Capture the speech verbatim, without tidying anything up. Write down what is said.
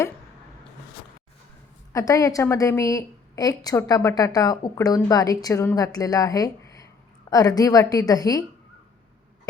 आता याच्यामध्ये मी एक छोटा बटाटा उकडून बारीक चिरून घातलेला आहे, अर्धी वाटी दही.